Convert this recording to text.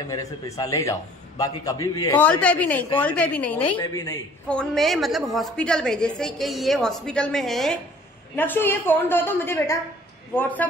मेरे से पैसा ले जाओ, बाकी कभी भी कॉल पे भी नहीं, कॉल पे भी नहीं, नहीं पे भी नहीं। फोन में मतलब हॉस्पिटल में, जैसे कि ये हॉस्पिटल में है। नक्शु ये फोन दो तो मुझे बेटा, व्हाट्सएप।